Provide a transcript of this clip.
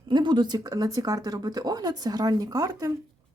Не буду на ці карти робити огляд, це гральні карти.